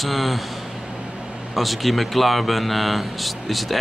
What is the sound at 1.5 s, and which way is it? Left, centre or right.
Speech, centre.